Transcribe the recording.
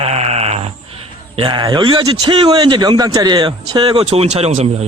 야, 여기가 지금 최고의 이제 명당자리예요. 최고 좋은 촬영소입니다.